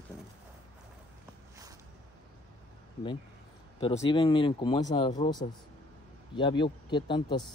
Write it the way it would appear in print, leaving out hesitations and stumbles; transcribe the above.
¿Ven? Pero si ven, miren como esas rosas. Ya vio qué tantas.